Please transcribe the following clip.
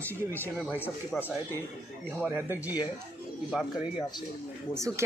इसी के विषय में भाई साहब के पास आए थे। ये हमारे अध्यक्ष जी है, ये बात करेंगे आपसे।